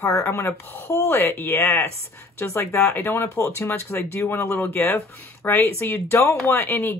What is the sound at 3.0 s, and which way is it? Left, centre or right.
Speech, left.